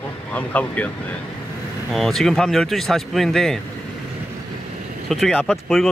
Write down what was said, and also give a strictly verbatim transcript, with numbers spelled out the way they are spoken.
한번 가볼게요. 네. 어, 지금 밤 열두 시 사십 분인데 저쪽에 아파트 보이거든요.